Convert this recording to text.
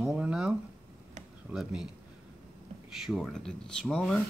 Smaller now. So let me make sure that it's smaller.